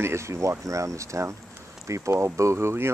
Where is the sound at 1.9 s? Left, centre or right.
Right.